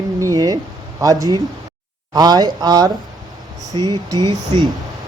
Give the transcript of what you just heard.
নিয়ে হাজির আইআরসিটিসি।